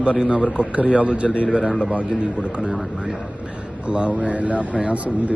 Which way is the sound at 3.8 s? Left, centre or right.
Right.